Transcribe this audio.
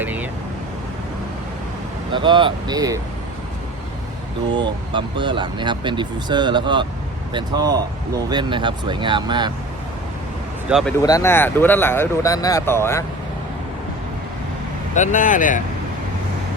นี้ แล้วก็นี่ ดู bumper หลังนะครับ เป็น diffuser แล้วก็เป็นท่อโลเว่นนะครับ สวยงามมาก ยอดไปดูด้านหน้า ดูด้านหลังแล้วดูด้านหน้าต่อนะ ด้านหน้าเนี่ย